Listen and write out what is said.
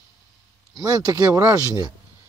У мене таке враження,